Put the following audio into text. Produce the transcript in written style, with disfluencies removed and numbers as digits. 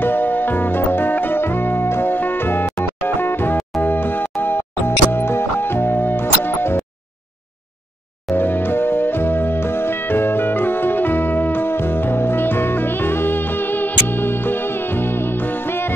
(no speech)